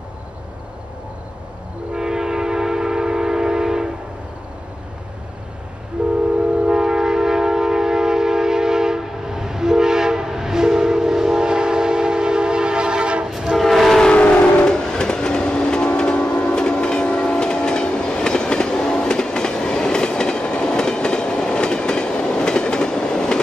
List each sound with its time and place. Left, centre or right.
2.0 s train: centre
6.0 s train: right
6.7 s train: centre
13.6 s train: centre
14.1 s vehicle: left
14.6 s train: centre